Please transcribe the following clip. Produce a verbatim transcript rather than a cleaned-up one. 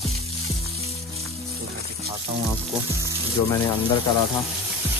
तो मैं दिखाता हूँ आपको जो मैंने अंदर करा था।